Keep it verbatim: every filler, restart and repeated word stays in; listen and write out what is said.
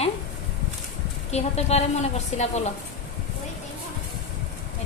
কি হতে পারে মনে করছিলা বলো?